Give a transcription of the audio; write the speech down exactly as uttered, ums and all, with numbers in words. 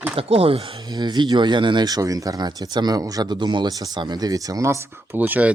І такого е, відео я не знайшов в інтернеті. Це ми вже додумалися самі. Дивіться, у нас виходить.